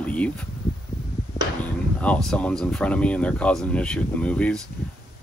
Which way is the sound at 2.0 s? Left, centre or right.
Centre.